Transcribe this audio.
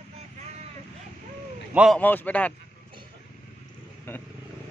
Mau sepedahan.